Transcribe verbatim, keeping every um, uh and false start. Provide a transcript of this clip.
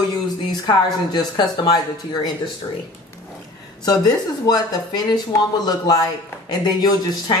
Use these cards and just customize it to your industry. So this is what the finished one will look like, and then you'll just change.